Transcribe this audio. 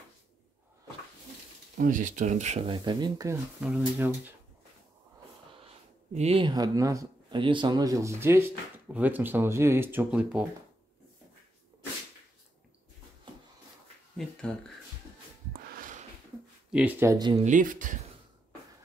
Ну, здесь тоже душевая кабинка можно сделать. И один санузел здесь. В этом санузле есть теплый пол. Итак, есть один лифт.